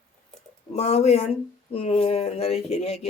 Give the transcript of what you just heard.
മാവ് ഞാൻ ഇന്നലെ ശരിയാക്കി.